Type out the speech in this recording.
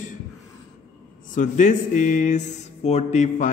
So this is 45.